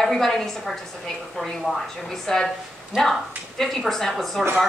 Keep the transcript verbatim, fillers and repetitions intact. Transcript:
Everybody needs to participate before you launch. And we said, no, fifty percent was sort of our